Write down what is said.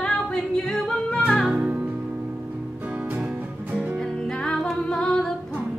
When you were mine, and now I'm all up on.